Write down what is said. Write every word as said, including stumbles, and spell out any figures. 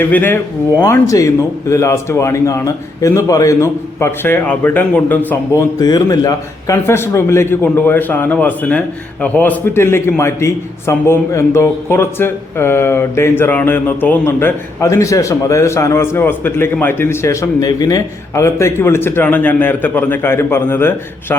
നെവിനെ warn ചെയ്യുന്നു, ഇത് last warning ആണ് എന്ന് പറയുന്നു. പക്ഷേ അവിടം കൊണ്ടും സംഭവം തീർന്നില്ല. കൺഫെഷൻ റൂമിലേക്ക് കൊണ്ടുപോയ ഷാനവാസിനെ ഹോസ്പിറ്റലിലേക്ക് മാറ്റി. സംഭവം എന്തോ കുറച്ച് ഡേഞ്ചറാണ് എന്ന് തോന്നുന്നുണ്ട്. അതിനുശേഷം, അതായത് ഷാനവാസിനെ ഹോസ്പിറ്റലിലേക്ക് മാറ്റിയതിന് ശേഷം നെവിനെ അകത്തേക്ക് വിളിച്ചിട്ടാണ് ഞാൻ നേരത്തെ പറഞ്ഞ കാര്യം പറഞ്ഞത്.